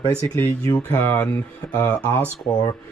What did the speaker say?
Basically, you can ask or